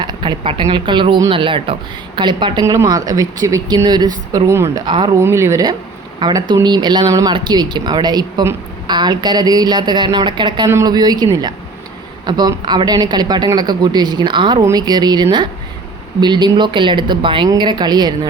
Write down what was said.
കളിപ്പാട്ടങ്ങൾക്കുള്ള room എന്നല്ല കേട്ടോ, കളിപ്പാട്ടങ്ങൾ വെക്കുന്ന ഒരു റൂമുണ്ട്. ആ റൂമിൽ ഇവർ അവിടെ തുണിയും എല്ലാം നമ്മൾ മടക്കി വെക്കും. അവിടെ ഇപ്പം ആൾക്കാരധികം ഇല്ലാത്ത കാരണം അവിടെ കിടക്കാൻ നമ്മൾ ഉപയോഗിക്കുന്നില്ല. അപ്പം അവിടെയാണ് കളിപ്പാട്ടങ്ങളൊക്കെ കൂട്ടി വെച്ചിരിക്കുന്നത്. ആ റൂമിൽ കയറിയിരുന്ന് ബിൽഡിംഗ് ബ്ലോക്ക് എല്ലാം എടുത്ത് ഭയങ്കര കളിയായിരുന്നു.